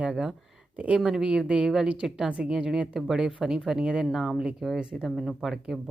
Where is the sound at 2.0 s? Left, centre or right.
Centre.